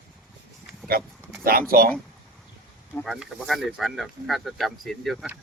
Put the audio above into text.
กับ 32 ฝันกับว่าขั้นได้ฝันดอกข้าจะจำศีลอยู่